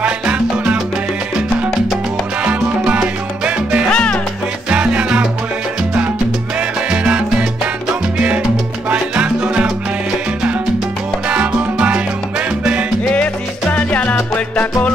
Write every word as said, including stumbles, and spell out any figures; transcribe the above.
Bailando una plena, una bomba y un bembé. ¡Ah! Si sale a la puerta, me verás echando un pie. Bailando una plena, una bomba y un bembé. Eh, si sale a la puerta con